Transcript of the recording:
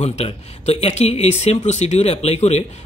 ঘন্টায়। তো একই এই same procedure apply করে।